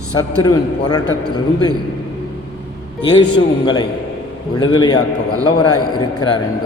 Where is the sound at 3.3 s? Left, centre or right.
Centre.